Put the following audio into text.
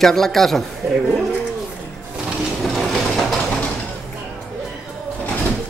La casa. Seguro.